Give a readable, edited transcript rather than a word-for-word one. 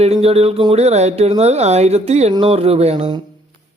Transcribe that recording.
Breeding ജോഡികൾക്കും കൂടി rate വരുന്നത് 1800 രൂപയാണ്.